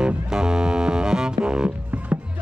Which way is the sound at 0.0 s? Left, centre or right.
Centre.